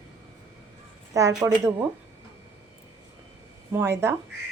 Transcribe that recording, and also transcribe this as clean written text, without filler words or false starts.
তারপরে দেবো ময়দা।